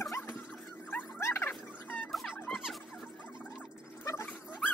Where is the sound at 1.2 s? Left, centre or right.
Left.